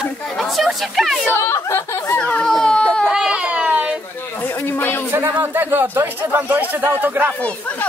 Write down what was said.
A ci uciekają! Ej, oni mają... Sprzedam wam tego, dojście wam dojście do autografów.